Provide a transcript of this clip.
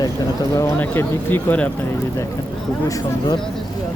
একজন, তবে অনেকে বিক্রি করে। আপনার এই যে দেখেন খুবই সুন্দর।